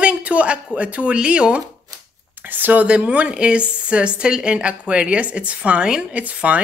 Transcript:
Moving to Leo. So the moon is still in Aquarius. It's fine. It's fine.